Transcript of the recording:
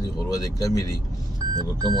دي، خو ورځې کمې دي. نو که کوم.